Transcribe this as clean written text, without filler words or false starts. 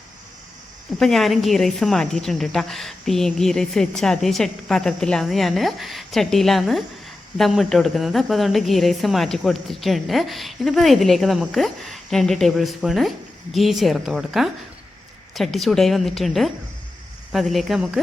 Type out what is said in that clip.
അപ്പോൾ ഞാനും ഗീ റൈസ് മാറ്റിയിട്ടുണ്ട് കേട്ടോ. ഈ ഗീ റൈസ് വെച്ച അതേ പാത്രത്തിലാണ് ഞാൻ ചട്ടിയിലാണ് ദമ്മിട്ട് കൊടുക്കുന്നത്. അപ്പോൾ അതുകൊണ്ട് ഗീ റൈസ് മാറ്റി കൊടുത്തിട്ടുണ്ട്. ഇനിയിപ്പോൾ ഇതിലേക്ക് നമുക്ക് 2 ടേബിൾ സ്പൂണ് ഗീ ചേർത്ത് കൊടുക്കാം. ചട്ടി ചൂടായി വന്നിട്ടുണ്ട്. അപ്പോൾ അതിലേക്ക് നമുക്ക്